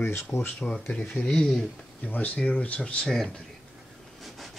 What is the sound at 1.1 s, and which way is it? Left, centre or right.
Speech, centre.